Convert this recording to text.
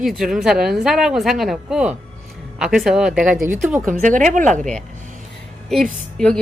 주름살은 살하고 상관없고. 아, 그래서 내가 이제 유튜브 검색을 해볼라 그래. 여기.